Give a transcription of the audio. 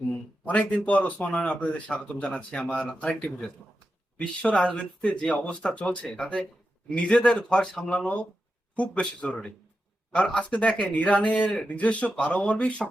অনেকদিন পর ওসমান নয়ন আপনাদের স্বাগতম জানাচ্ছি আমার আরেকটি ভিডিওতে। বিশ্ব রাজনীতিতে যে অবস্থা চলছে তাতে নিজেদের ঘর সামলানো খুব বেশি জরুরি। কারণ আজকে দেখেন ইরানের নিজস্ব পারমাণবিক।